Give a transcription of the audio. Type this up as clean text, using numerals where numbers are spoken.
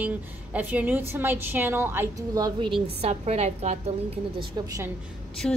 If you're new to my channel, I do love reading separate. I've got the link in the description to